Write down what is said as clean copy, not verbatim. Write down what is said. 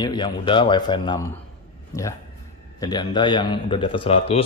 Yang udah WiFi 6 ya. Jadi Anda yang udah di atas 100.